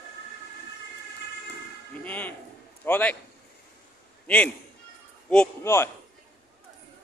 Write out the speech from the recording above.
Đó đấy. Nhìn. Ụp, đúng rồi.